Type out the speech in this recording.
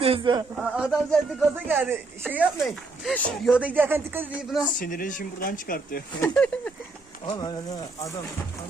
Adam zaten gaza geldi. Şey yapmayın. Yolda giderken dikkat edin buna. Sinirini şimdi buradan çıkartıyor. Oğlum öyle deme. Adam.